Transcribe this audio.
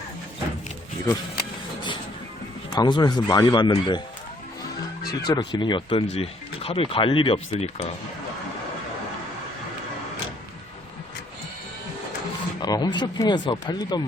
이거 방송에서 많이 봤는데 실제로 기능이 어떤지 칼을 갈 일이 없으니까. 아마 홈쇼핑에서 팔리던.